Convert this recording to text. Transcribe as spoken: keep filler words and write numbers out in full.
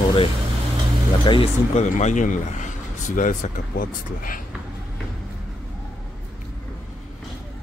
Sobre la calle cinco de Mayo en la ciudad de Zacapoaxtla.